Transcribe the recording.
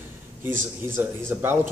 He's a battle.